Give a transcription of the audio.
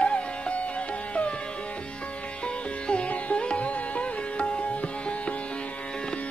(no speech)